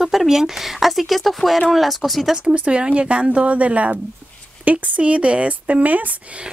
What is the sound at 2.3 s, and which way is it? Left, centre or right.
A woman's voice, right.